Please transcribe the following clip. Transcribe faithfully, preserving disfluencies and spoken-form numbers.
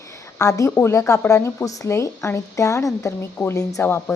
आधी ओल्या कापडाने पुसले आणि त्यानंतर मी कोलिनचा वापर.